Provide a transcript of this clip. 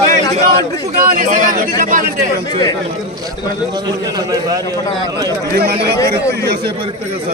ఇది కావాలి, బుక్ కావాలి ఎస్ఐ గారి నుంచి చెప్పాలంటే. ఈ మండల పరిస్థితి, ఎస్ఐ పరిస్థితి కదా సార్.